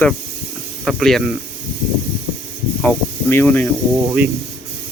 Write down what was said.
ถ้าเปลี่ยน 6 นิ้วเนี่ยโอ้วิ่ง